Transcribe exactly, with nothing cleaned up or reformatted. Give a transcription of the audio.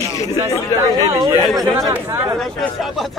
Ele é.